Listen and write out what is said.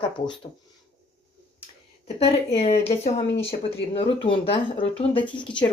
Капусту. Тепер для цього мені ще потрібно ротунда. Ротунда тільки червона.